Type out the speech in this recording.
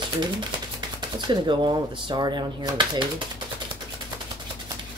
Reading? What's going to go on with the star down here on the table?